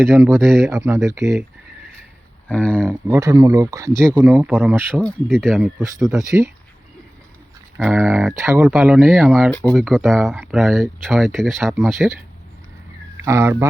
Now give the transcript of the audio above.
প্রয়োজন বোধে আপনাদেরকে গঠনমূলক যে কোনো পরামর্শ দিতে আমি প্রস্তুত আছি। ছাগল পালনে আমার অভিজ্ঞতা প্রায় 6 থেকে 7 মাসের। আর।